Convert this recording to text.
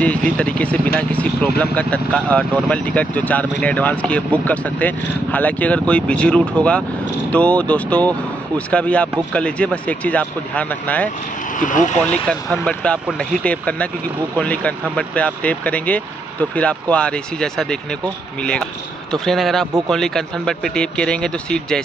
Easily तरीके से बिना किसी प्रॉब्लम का तत्काल नॉर्मल टिकट जो 4 महीने एडवांस की है बुक कर सकते हैं। हालांकि अगर कोई बिजी रूट होगा तो दोस्तों उसका भी आप बुक कर लीजिए। बस एक चीज़ आपको ध्यान रखना है कि book only confirm but पे आपको नहीं टैप करना, क्योंकि book only confirm but पे आप टैप करेंगे तो फिर आपको RAC जैसा देखने को मिलेगा। तो फ्रेंड अगर आप book only confirm but पे टैप करेंगे तो सीट जैसे